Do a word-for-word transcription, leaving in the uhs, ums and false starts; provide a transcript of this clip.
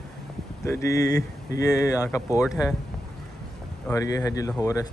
तो जी ये यहाँ का पोर्ट है और ये है जी लाहौर।